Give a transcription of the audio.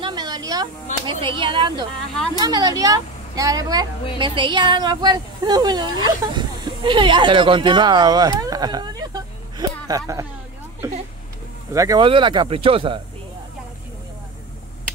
No me dolió, me seguía dando. No me dolió, ya después me seguía dando más fuerte. No me dolió. Pero continuaba, va. O sea que vos sos la caprichosa. Sí.